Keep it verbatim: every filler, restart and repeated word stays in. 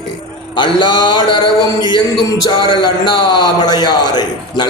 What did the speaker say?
அல்லாடறவும் இயங்கும் சாரல் அண்ணாமலையாரே.